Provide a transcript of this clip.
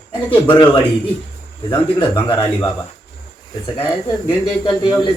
आणि ते बरळवाडी आहे ती, ते जाऊन तिकडे भंगार आली बाबा. त्याचं काय ते घेऊन द्यायचं त्याला ते येवले.